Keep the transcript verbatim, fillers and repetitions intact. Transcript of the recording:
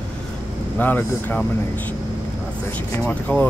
Not a good combination. I said she came out the clothes.